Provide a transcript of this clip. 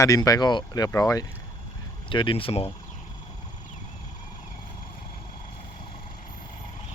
ดินไปก็เรียบร้อย เจอดินสมอง